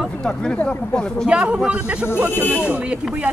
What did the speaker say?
Так, ви не туди попали. Я говорю те, що хлопці не чули, які бояться.